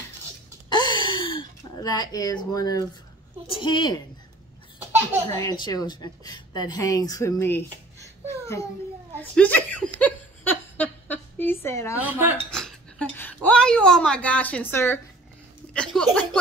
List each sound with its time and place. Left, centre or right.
0.7 s gasp: centre
3.4 s a woman's voice: left
4.7 s baby laughter: centre
5.3 s a woman's voice: centre
9.9 s a sound: centre
12.0 s speech: centre
12.4 s clink: centre
15.7 s speech: centre